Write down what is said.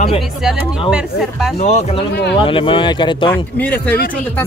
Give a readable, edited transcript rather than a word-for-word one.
Artificiales ni preservantes. No, que no le muevan. No le muevan el carretón. Mire ese bicho donde está.